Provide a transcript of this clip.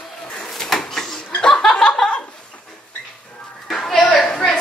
Taylor, Chris.